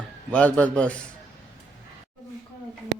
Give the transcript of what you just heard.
बस बस बस.